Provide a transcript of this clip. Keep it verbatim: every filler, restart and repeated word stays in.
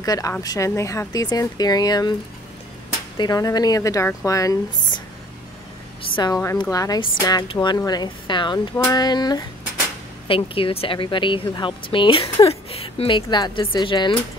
Good option. They have these anthurium. They don't have any of the dark ones. So I'm glad I snagged one when I found one. Thank you to everybody who helped me make that decision.